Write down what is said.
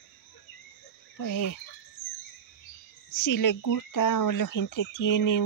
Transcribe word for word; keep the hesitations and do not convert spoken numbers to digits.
Pues si les gusta o los entretiene.